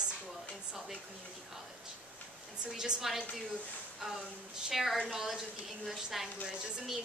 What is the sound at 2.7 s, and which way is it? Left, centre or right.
A woman's voice, centre.